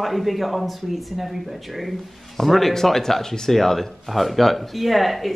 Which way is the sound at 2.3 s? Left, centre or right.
Centre.